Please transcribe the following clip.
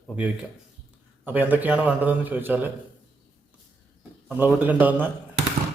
ഉപയോഗിക്കാം. അപ്പോൾ എന്തൊക്കെയാണ് വേണ്ടതെന്ന് ചോദിച്ചാൽ, നമ്മളെ വീട്ടിലുണ്ടാകുന്ന